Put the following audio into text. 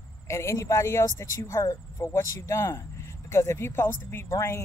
And anybody else that you hurt for what you've done. Because if you're supposed to be bringing